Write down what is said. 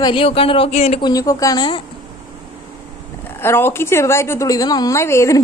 വലിയ കൊക്കാണ് റോക്കി, ഇതിന്റെ കുഞ്ഞു കൊക്കാണ്. റോക്കി ചെറുതായിട്ട് കൊത്തുള്ളൂ, ഇത് നന്നായി വേദന.